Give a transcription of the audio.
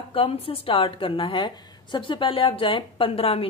कम से स्टार्ट करना है। सबसे पहले आप जाएं 15 मिनट।